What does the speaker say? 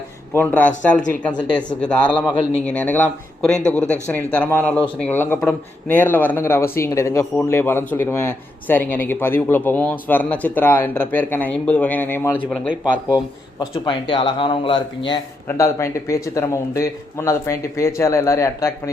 போன்ற அஸ்ட்ராலஜிக்கல் கன்சல்டேஷனுக்கு தாராளமாக நீங்கள் நினைக்கலாம். குறைந்த குருதட்சணையில் தரமான ஆலோசனைகள் வழங்கப்படும். நேரில் வரணுங்கிற அவசியம் கிடையாதுங்க, ஃபோன்லேயே பலன் சொல்லிடுவேன். சரிங்க, இன்றைக்கி பதிவுக்குள்ளே போவோம். ஸ்வர்ண சித்ரா என்ற பேருக்கான 50 வகையான நேமாலஜி பலன்களை பார்ப்போம். ஃபஸ்ட்டு பாயிண்ட்டு, அழகானவங்களாக இருப்பீங்க. ரெண்டாவது பாயிண்ட்டு, பேச்சு திறமை உண்டு. மூணாவது பாயிண்ட்டு, பேச்சால் எல்லாரையும் அட்ராக்ட் பண்ணி.